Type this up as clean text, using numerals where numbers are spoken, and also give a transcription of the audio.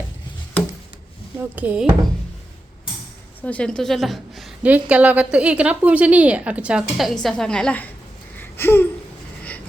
Okay. So macam tu je lah. Dia kalau kata, "Eh, kenapa macam ni?" Aku cakap aku tak kisah sangat lah.